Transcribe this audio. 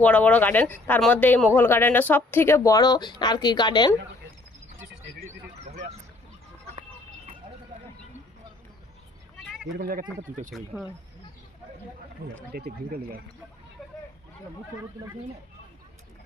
বড় বড় গার্ডেন, তার মধ্যে এই মোঘল গার্ডেনটা সব থেকে বড় আর কি গার্ডেন। এরকম জায়গা থেকে তুলতে হচ্ছে। এটা হচ্ছে ভিউটা লেগে।